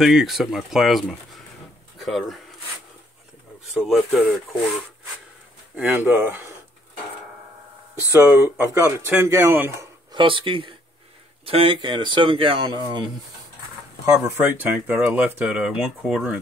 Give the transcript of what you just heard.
Thing except my plasma cutter. I think I still left that at a quarter. And so I've got a 10-gallon Husky tank and a 7-gallon Harbor Freight tank that I left at a 1/4 and